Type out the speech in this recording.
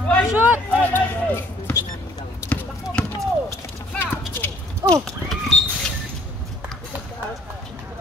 Shoot! Oh.